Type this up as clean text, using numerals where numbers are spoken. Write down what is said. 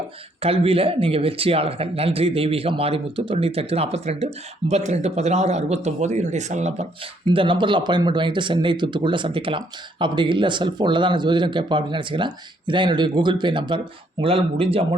கல்வியில் நீங்கள் வெற்றியாளர்கள். நன்றி. தெய்வீகம் மாரிமுத்து. 9842521669 என்னுடைய செல் நம்பர். இந்த நம்பரில் அப்பாயின்மெண்ட் வாங்கிட்டு சென்னை தூத்துக்குடியில் சந்திக்கலாம். அப்படி இல்லை செல்ஃபோனில் தான் நான் ஜோதிடம் கேட்பேன் அப்படின்னு நினச்சிங்கன்னா, இதான் என்னுடைய Google Pay number. உங்களால் முடிஞ்ச அமௌண்ட்.